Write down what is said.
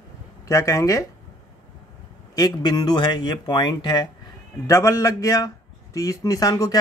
क्या कहेंगे? एक बिंदु है, ये पॉइंट है। डबल लग गया तो इस निशान को क्या